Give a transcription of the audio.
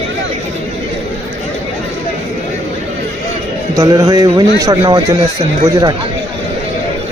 দলের হয়ে winning shot নেওয়ার জন্য এসেছেন গুজরাট।